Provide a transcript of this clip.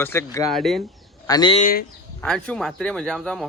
बसले गाडीन आणि अंशू म्हात्रे म्हणजे आमचा.